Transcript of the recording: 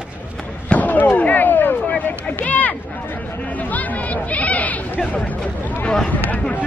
There you go, Corbin. Again!